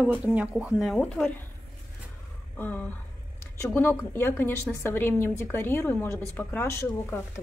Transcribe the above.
Вот у меня кухонная утварь. Чугунок я, конечно, со временем декорирую, может быть, покрашу его как-то.